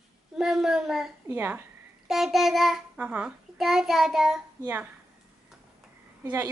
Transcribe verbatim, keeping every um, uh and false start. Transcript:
Mama, mama. Yeah. Da da da. Uh-huh. Da da da. Yeah. Is that